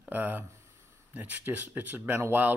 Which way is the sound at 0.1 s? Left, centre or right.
Right.